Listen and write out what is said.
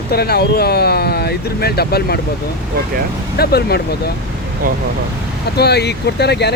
ಥರನೇ ಅವರು ಇದ್ರ ಮೇಲೆ ಡಬಲ್ ಮಾಡ್ಬೋದು. ಡಬಲ್ ಮಾಡ್ಬೋದು. ಹಾಂ ಹಾಂ ಹಾಂ ಅಥವಾ ಈಗ ಕೊಡ್ತಾರ ಗ್ಯಾರಂಟಿ.